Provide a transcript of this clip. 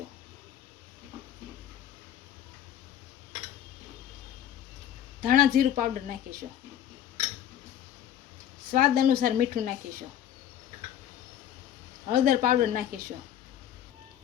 ધાણા જીરું પાવડર નાખીશું. સ્વાદ અનુસાર મીઠું નાખીશું. હળદર પાવડર નાખીશું.